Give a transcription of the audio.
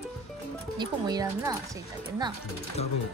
2個もいらんな、しいたけな。多分。